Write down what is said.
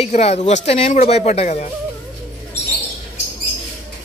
రాదు, వస్తే నేను కూడా భయపడ్డా కదా.